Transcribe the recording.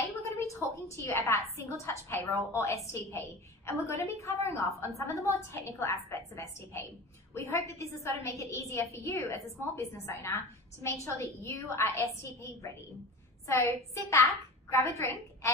Today we're going to be talking to you about Single Touch Payroll, or STP, and we're going to be covering off on some of the more technical aspects of STP. We hope that this is going to make it easier for you as a small business owner to make sure that you are STP ready. So sit back, grab a drink,